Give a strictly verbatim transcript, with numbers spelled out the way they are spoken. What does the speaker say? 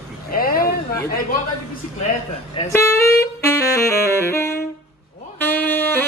É, é igual andar de bicicleta. É...